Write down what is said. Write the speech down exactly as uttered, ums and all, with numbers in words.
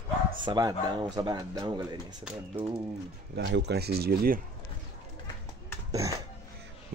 Sabadão, sabadão, galerinha. Você tá doido. Agarrei o cão esses dias ali.